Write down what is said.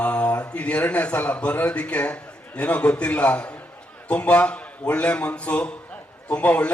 ಇದು ಎರಡನೇ ಸಲ ಬರೋದಕ್ಕೆ ಏನೋ ಗೊತ್ತಿಲ್ಲ, ತುಂಬಾ ಒಳ್ಳೆ ಮನ್ಸು, ತುಂಬಾ ಒಳ್ಳೆ.